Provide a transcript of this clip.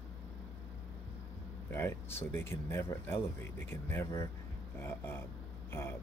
Right? So they can never elevate. They can never